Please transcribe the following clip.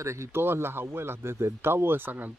Y todas las abuelas desde el Cabo de San Antonio.